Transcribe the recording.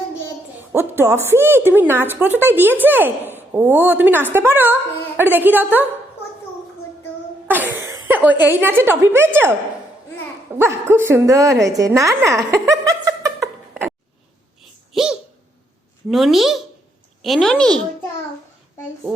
ও toffee, তুমি নাচ করছো তাই দিয়েছে। ও তুমি নাচতে পারো? একটু দেখিয়ে দাও তো। ও এই নাচে টফি পেয়েছো? বাহ, খুব সুন্দর হয়েছে। না না, ননি, এ ননি।